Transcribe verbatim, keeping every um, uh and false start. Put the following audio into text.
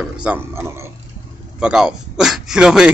Something, I don't know. Fuck off. You know what I mean?